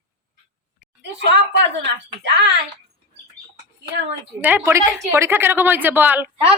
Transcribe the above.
সব কজন আসছিস, আয়। কিরম হয়েছে? পরীক্ষা কিরকম হয়েছে বল?